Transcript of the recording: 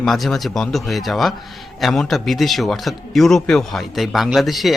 মাঝে মাঝে বন্ধ হয়ে যাওয়া, এমনটা বিদেশেও অর্থাৎ ইউরোপেও হয়। তাই বাংলাদেশে।